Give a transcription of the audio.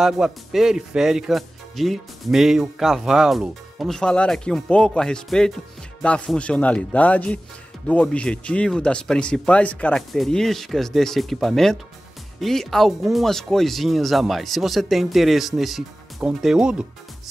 Água periférica de meio cavalo. Vamos falar aqui um pouco a respeito da funcionalidade, do objetivo, das principais características desse equipamento e algumas coisinhas a mais. Se você tem interesse nesse conteúdo,